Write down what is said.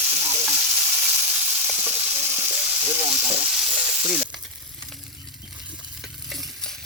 புரியல.